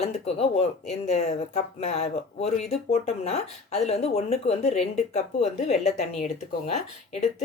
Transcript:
அளந்துக்கோங்க. இந்த கப் ஒரு இது போட்டோம்னா அதில் வந்து 1க்கு வந்து 2 கப்பு வந்து வெள்ளை தண்ணி எடுத்துக்கோங்க. எடுத்து.